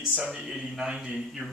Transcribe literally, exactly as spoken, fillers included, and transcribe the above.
seventy, eighty, ninety, you